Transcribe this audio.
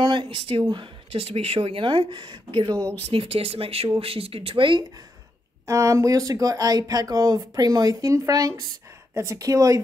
On it, still just to be sure, you know, give it a little sniff test to make sure she's good to eat. We also got a pack of Primo Thin Franks. That's a kilo.